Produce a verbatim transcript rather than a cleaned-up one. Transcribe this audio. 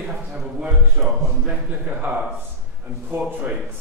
Have to have a workshop on replica harps and portraits.